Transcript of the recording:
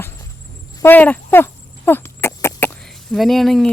പോയടാ, പോ പോ. ഇവനെയാണെങ്കിൽ.